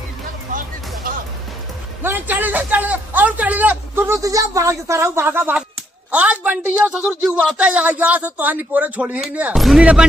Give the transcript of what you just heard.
नहीं, चढ़ी ले, चढ़ी ले, और चढ़ी ले, दोनों से जा भाग, सारा भागा, भाग। आज बंटिया ससुर जीवाता है, यहाँ से तो निपोरे छोड़ी ही नहीं। सुनी ले।